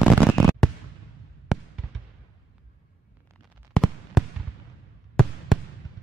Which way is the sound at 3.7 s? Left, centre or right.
Centre.